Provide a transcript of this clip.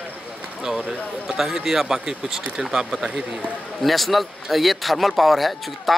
और बता ही दिया, बाकी कुछ डिटेल तो आप बता ही दिए हैं। नेशनल ये थर्मल पावर है, चूँकि।